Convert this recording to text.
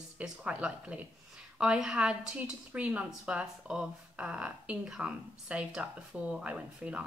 is quite likely. I had 2 to 3 months worth of income saved up before I went freelance.